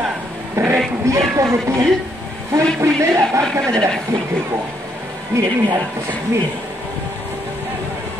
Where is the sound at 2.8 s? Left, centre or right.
Right.